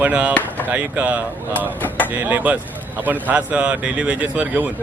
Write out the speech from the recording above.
पण काही जे लेबर्स आपण खास डेली वेजेसवर घेऊन.